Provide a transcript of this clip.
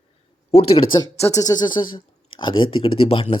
उठ तिकडे, चल चल चल चल चल चल. अगं तिकडे ती भांडणं.